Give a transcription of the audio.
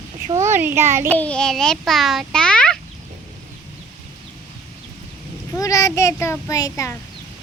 फुल डाली एले पावता, फुलं देतो पैसा.